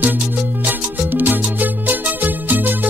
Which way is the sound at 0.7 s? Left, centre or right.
Right.